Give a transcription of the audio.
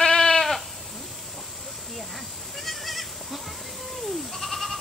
Kia hả?